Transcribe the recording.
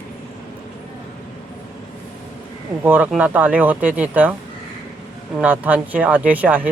गोरखनाथ आले होते तिथं. नाथांचे आदेश आहेत.